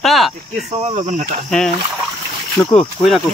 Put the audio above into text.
2100 ᱵᱟᱵᱮᱱ ᱜᱷᱟᱴᱟᱜᱼᱟ᱾ ᱦᱮᱸ, ᱱᱩᱠᱩ ᱦᱩᱭᱱᱟ ᱠᱚ᱾